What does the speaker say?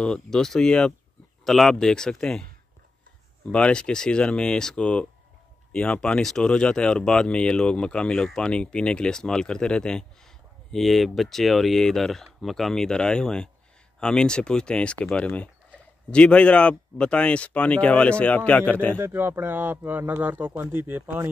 तो दोस्तों, ये आप तालाब देख सकते हैं। बारिश के सीज़न में इसको यहाँ पानी स्टोर हो जाता है और बाद में ये लोग, मकामी लोग पानी पीने के लिए इस्तेमाल करते रहते हैं। ये बच्चे और ये इधर मकामी इधर आए हुए हैं, हम इनसे पूछते हैं इसके बारे में। जी भाई, ज़रा आप बताएं इस पानी के हवाले से आप क्या करते हैं? अपने आप नज़र तो पानी।